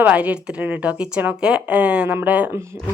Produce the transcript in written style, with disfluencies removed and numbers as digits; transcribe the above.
വാരി എടുത്തിട്ടുണ്ട് കേട്ടോ. കിച്ചണൊക്കെ നമ്മുടെ.